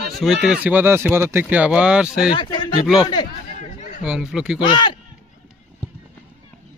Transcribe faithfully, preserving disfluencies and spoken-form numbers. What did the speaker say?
সুবির থেকে শিবাদা, শিবাদা থেকে আবার সেই বিপ্লব, এবং বিপ্লব কী করে।